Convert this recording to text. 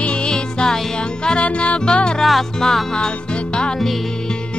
Sayang, karena beras mahal sekali.